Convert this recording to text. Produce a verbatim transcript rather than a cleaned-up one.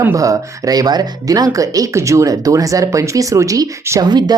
रविवार दिनांक एक जून दोन हजार पंचवीस रोजी शाहू विद्या.